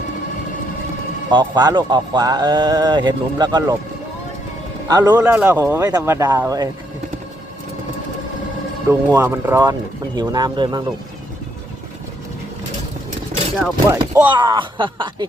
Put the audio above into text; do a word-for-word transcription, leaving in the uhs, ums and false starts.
ออกขวาลูกออกขวา เออ เห็นหลุมแล้วก็หลบ เอารู้แล้วเหรอโหไม่ธรรมดาเว้ย ดูงัวมันร้อน มันหิวน้ำด้วยมั้งลูก เอาไปว้า